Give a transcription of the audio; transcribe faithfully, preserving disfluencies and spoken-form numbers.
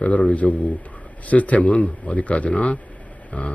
Federal Reserve System은 어디까지나.